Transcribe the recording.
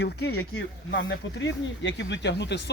Гілки, які нам не потрібні, які будуть тягнути.